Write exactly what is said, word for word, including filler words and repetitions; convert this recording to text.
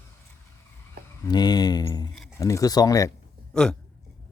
นี่ อันนี้คือซองแรก เออ